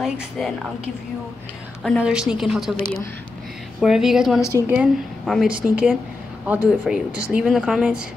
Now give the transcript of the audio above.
Likes, then I'll give you another sneak in hotel video. Wherever you guys want to sneak in, want me to sneak in, I'll do it for you. Just leave in the comments.